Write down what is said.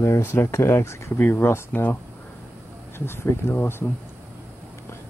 There, so that could actually be rust now, which is freaking awesome.